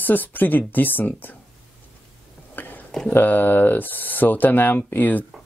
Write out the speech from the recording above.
This is pretty decent. So 10 amp is